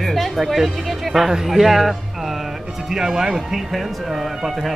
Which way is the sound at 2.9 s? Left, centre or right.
Centre.